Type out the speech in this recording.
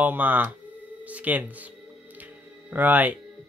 All my skins. Right.